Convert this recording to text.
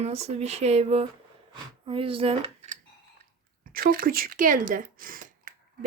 Nasıl bir şey bu? O yüzden çok küçük geldi.